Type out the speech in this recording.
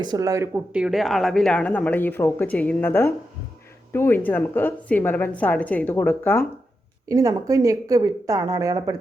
വയസ്സുള്ള ഒരു കുട്ടിയുടെ അളവിലാണ് നമ്മൾ ഈ ഫ്രോക്ക് ചെയ്യുന്നത്. 2 ഇഞ്ച് നമുക്ക് seam allowance add ചെയ്ത് കൊടുക്കാം. ഇനി നമുക്ക് നെക്ക് വിട്ടാണ് അടയാളപ്പെടുത്തി.